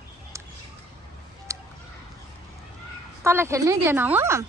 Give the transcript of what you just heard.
तँलाई खेल्नै दिएन हो।